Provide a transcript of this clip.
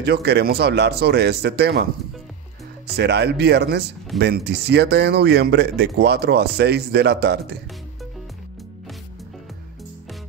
Ello queremos hablar sobre este tema. Será el viernes 27 de noviembre de 4 a 6 de la tarde.